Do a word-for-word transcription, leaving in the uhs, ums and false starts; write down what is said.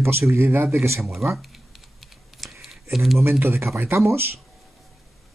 Posibilidad de que se mueva. En el momento de que apretamos,